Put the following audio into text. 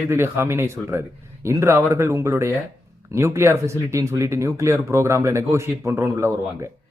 அலி ஹாமினை சொல்றாரு, இன்று அவர்கள் உங்களுடைய நியூக்ளியர் ஃபெசிலிட்டின்னு சொல்லிட்டு நியூக்ளியர் ப்ரோக்ராம்ல நெகோஷியேட் பண்றோம்னு உள்ள வருவாங்க.